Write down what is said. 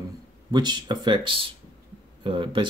which affects basically.